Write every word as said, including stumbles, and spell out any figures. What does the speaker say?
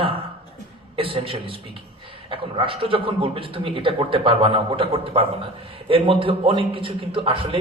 না, essentially speaking. এখন রাষ্ট্র যখন বলবে যে তুমি এটা করতে পারবা না, ওটা করতে পারবা না, এর মধ্যে অনেক কিছু কিন্তু আসলে।